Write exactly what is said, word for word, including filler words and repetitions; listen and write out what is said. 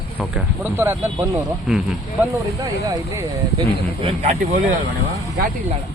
Okay. Mudukuthore ಆದ್ಮೇಲೆ ಬನ್ನೂರು. ಹ್ಞೂ ಹ್ಞೂ ಬನ್ನೂರಿಂದ ಈಗ ಇಲ್ಲಿ ಬೇಬಿ ಜಾತ್ರೆ. ಘಾಟಿ ಹೋಗ್ಲಿಲ್ಲ ನೀವು? ಘಾಟಿ ಇಲ್ಲ ಅಣ್ಣ.